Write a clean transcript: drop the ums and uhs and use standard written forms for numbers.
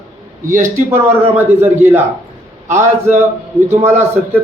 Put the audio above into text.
ST प्रवर्गामध्ये जर गेला, आज मी तुम्हाला सत्य.